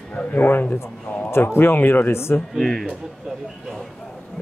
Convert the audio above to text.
이거는 이제 저 구형 미러리스. 예.